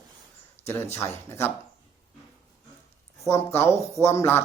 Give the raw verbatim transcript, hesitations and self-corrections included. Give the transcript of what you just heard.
เจริญชัยนะครับ ความเก๋าความหลาก